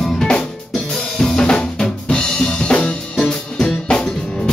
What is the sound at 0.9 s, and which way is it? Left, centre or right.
Drum kit, centre.